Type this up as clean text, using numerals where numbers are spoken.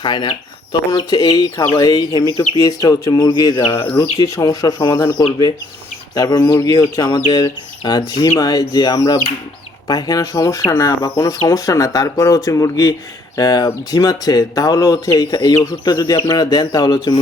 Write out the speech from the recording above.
খায় না, তখন হচ্ছে এই খাবার, এই হেমিকো পিএইচটা হচ্ছে মুরগির রুচির সমস্যার সমাধান করবে। তারপর মুরগি হচ্ছে আমাদের ঝিমায়, যে আমরা পায়খানার সমস্যা না বা কোনো সমস্যা না, তারপরে হচ্ছে মুরগি ঝিমাচ্ছে, তাহলে হচ্ছে এই ওষুধটা যদি আপনারা দেন তাহলে হচ্ছে।